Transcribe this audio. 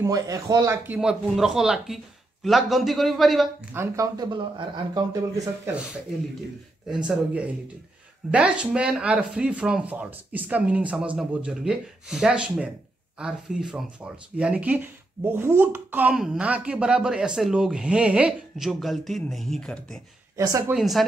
মই 100 लाख की, মই 1500 लाख की, लाख गलती কৰিব পাৰিবা। अनकाउंटेबल और अनकाउंटेबल के साथ क्या लगता है? A little. तो आंसर हो गया a little. Dash man are free from faults, इसका मीनिंग समझना बहुत जरूरी है। Dash man are free from faults यानी कि बहुत कम, ना के बराबर ऐसे लोग हैं जो गलती नहीं करते। ऐसा कोई इंसान।